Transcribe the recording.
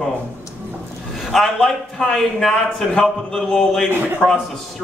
I like tying knots and helping little old ladies across the street.